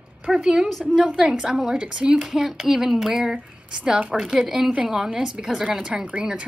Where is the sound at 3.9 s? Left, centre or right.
Right.